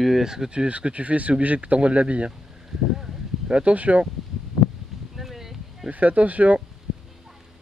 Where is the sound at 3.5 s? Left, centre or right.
Right.